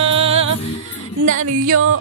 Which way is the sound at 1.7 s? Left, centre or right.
Right.